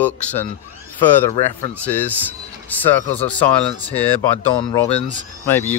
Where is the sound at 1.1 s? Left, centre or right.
Centre.